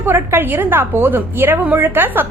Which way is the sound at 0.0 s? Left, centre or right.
Right.